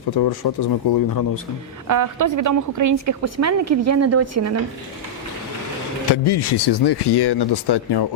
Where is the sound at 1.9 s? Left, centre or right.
Right.